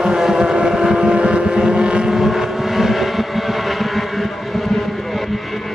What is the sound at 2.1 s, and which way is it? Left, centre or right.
Vehicle, centre.